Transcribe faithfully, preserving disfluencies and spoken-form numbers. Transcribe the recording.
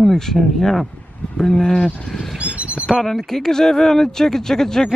Ik zeg, ja, ik ben uh, de padden en de kikkers even aan het checken, checken, checken.